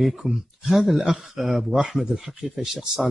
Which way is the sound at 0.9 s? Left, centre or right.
Centre.